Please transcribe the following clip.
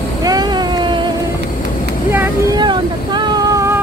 Yay! We are here on the top.